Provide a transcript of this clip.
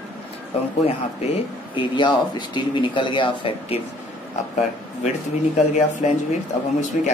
तो हमको यहाँ पे area of steel भी निकल गया, इफेक्टिव आपका विड्थ भी निकल गया, फ्लेंज विड्थ। अब हम इसमें क्या